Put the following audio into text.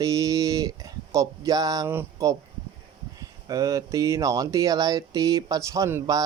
ตีกบยางกบ ตีหนอนตีอะไรตีปลาช่อนปลา